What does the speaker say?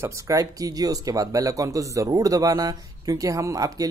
Subscribe कीजिए, उसके बाद बेल आइकॉन को ज़रूर दबाना, क्योंकि हम आपके।